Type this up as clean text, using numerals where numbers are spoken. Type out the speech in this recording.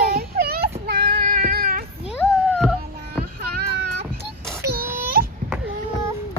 Christmas! You and I have.